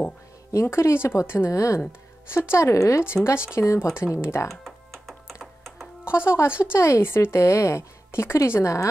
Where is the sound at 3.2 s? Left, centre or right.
Left.